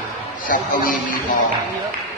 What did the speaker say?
ฉับกวีมีทอง